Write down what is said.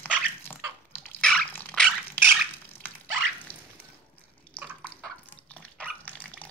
(no speech)